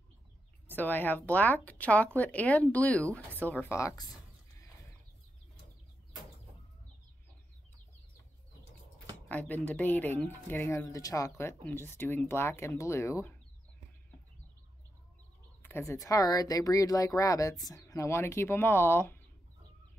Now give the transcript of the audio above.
So I have black, chocolate, and blue Silverfox. I've been debating getting out of the chocolate and just doing black and blue because it's hard. They breed like rabbits and I want to keep them all.